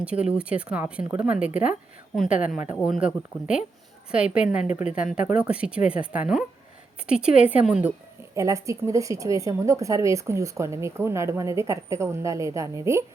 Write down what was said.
మంచిగా లూజ్ చేసుకునే ఆప్షన్ కూడా మన దగ్గర ఉంటుంది అనమాట ఓన్గా కుట్టుకుంటే. సో అయిపోయిందండి. ఇప్పుడు ఇదంతా కూడా ఒక స్టిచ్ వేసేస్తాను. స్టిచ్ వేసే ముందు ఎలాస్టిక్ మీద స్టిచ్ వేసే ముందు ఒకసారి వేసుకుని చూసుకోండి, మీకు నడుము అనేది కరెక్ట్గా ఉందా లేదా అనేది.